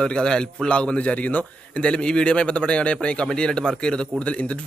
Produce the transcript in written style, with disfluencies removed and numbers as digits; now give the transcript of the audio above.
അത് ഹെൽപ്ഫുൾ ആകുമെന്ന് വിചാരിക്കുന്നു. എന്തായാലും ഈ വീഡിയോയുമായി ബന്ധപ്പെട്ട ഞങ്ങളുടെ അഭിപ്രായം കമൻറ്റ് ചെയ്യാനായിട്ട് മറക്കരുത്. കൂടുതൽ ഇന്ത്യൻ